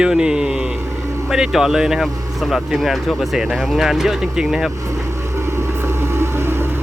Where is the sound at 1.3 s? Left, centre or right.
Centre.